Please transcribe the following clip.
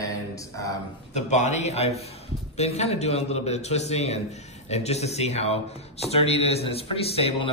And the body, I've been kind of doing a little bit of twisting and just to see how sturdy it is, and it's pretty stable.